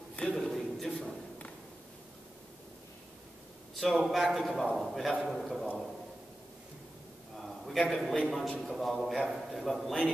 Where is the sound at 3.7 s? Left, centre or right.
Centre.